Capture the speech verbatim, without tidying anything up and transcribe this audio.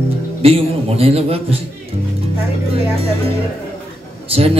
Bingung mau nyanyi lagu apa sih? Cari dulu ya, cari dulu. Saya.